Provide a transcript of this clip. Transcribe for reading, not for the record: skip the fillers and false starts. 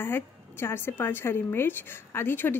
है 4 से 5 हरी मिर्च, आधी छोटी।